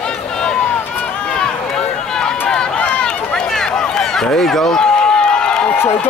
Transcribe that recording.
There you go. Go, Trey, go.